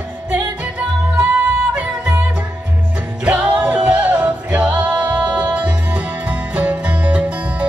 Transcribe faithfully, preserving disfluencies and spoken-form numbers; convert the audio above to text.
Then you don't love your neighbor. If you don't love God.